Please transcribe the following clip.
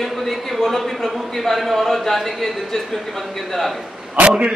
को देख के वो लोग भी प्रभु के बारे में और जानने के दिलचस्पी उनके मन के अंदर आ गई। அவர்கள்.